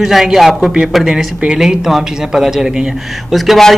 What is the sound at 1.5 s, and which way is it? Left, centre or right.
A man's voice, centre.